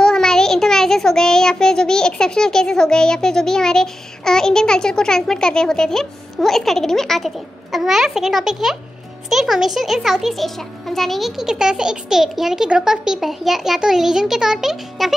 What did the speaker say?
हमारे इंटरमैरिजेस हो गए या फिर जो भी एक्सेप्शनल केसेस हो गए या फिर जो भी हमारे इंडियन कल्चर को ट्रांसमिट कर रहे होते थे वो इस कैटेगरी में आते थे। अब हमारा सेकंड टॉपिक है state formation in South East Asia. हम जानेंगे कि किस तरह से एक स्टेट यानी कि group of people या तो रिलीजन के तौर पे या फिर